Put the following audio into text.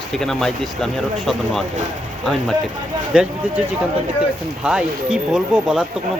ঠিকানা মাইজদী ইসলামিয়া রোড, সদর নোয়াখালী, আমিন মার্কেট। দেশ বিদেশ যে যেখান থেকে দেখতে পাচ্ছেন, ভাই কি বলবো বলার তো কোনো।